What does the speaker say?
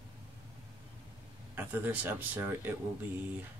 After this episode, it will be